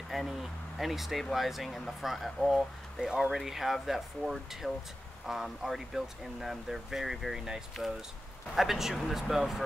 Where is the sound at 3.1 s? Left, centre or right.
Centre.